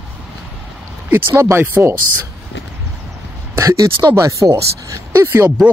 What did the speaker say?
It's not by force. It's not by force. If you're broke.